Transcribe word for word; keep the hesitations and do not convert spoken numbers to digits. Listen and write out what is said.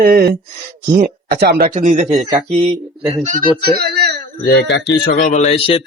কি। আচ্ছা, আমরা একটা জিনিস দেখি, কাকি দেখেন কি করছে, যে কাকি সকালবেলা এসে।